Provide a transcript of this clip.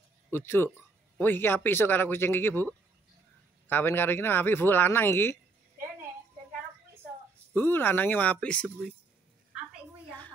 Ucuk. Wih, iki apik iso karo kucing iki, Bu. Kawin karo iki apik, Bu, lanang iki. Dene, ben karo kuwi iso. Lanange apik sih, Bu. Apik kuwi ya.